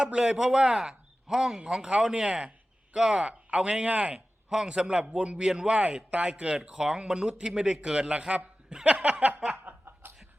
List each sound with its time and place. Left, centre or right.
0.0 s speech: centre
8.7 s chuckle: centre
9.6 s chuckle: right